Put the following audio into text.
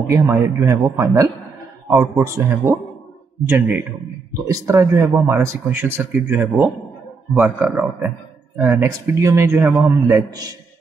कि हमारे जो है वो फाइनल आउटपुट्स जो हैं वो जनरेट होंगे। तो इस तरह जो है वो हमारा सीक्वेंशियल सर्किट जो है वो वर्क कर रहा होता है। नेक्स्ट वीडियो में जो है वो हम लेच।